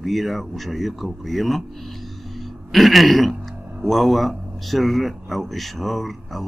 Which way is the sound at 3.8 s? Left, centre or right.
Centre.